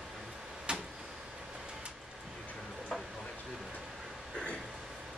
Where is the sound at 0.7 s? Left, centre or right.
Right.